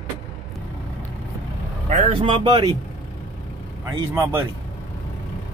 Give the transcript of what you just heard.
There's my buddy. He's my buddy.